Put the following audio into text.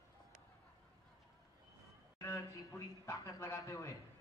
Energy, पूरी ताकत लगाते हुए।